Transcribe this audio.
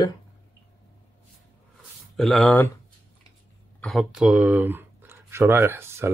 الآن أحط شرائح السلامي.